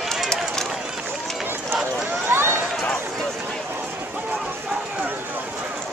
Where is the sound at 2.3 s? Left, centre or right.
Right.